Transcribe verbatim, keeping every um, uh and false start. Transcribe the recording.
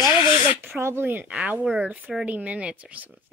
Gotta wait like probably an hour or thirty minutes or something.